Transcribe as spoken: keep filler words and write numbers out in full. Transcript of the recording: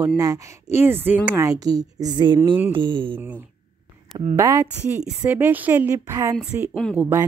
Izingxaki zemindeni. Bathi sebehleli phansi uNgubane.